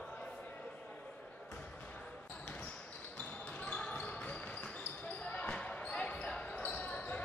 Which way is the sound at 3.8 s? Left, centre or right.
Left.